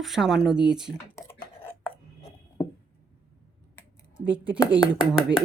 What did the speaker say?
সামান্য দিয়েছি। দেখতে ঠিক এইরকম হবে।